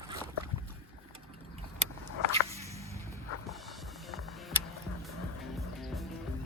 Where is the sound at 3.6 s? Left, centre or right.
Centre.